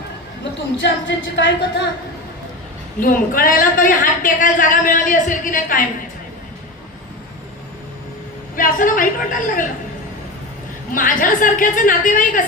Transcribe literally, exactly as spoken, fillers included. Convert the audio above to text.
मग तुमच्या आमच्यांची काय कथा? लोंबकळायला तरी हात टेकायला जागा मिळाली असेल की नाही काय माहिती. व्यासाला वाईट वाटायला लागलं. माझ्यासारख्याचे नातेवाईक.